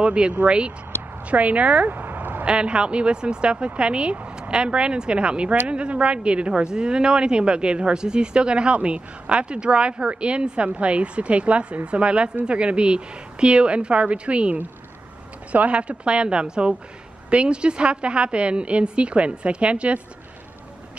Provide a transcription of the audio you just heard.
Would be a great trainer and help me with some stuff with Penny. And Brandon's gonna help me. Brandon doesn't ride gaited horses. He doesn't know anything about gaited horses. He's still gonna help me. I have to drive her in someplace to take lessons. So my lessons are gonna be few and far between. So I have to plan them. So things just have to happen in sequence. I can't just